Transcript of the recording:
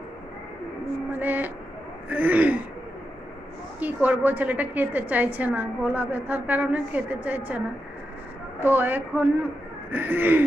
মানে কি করব, ছেলেটা খেতে চাইছে না, গলা ব্যথার কারণে খেতে চাইছে না। তো এখন।